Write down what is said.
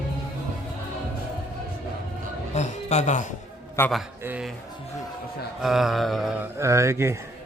아, 바이바이. 바이바이. Sí, o sea. 아, 여기.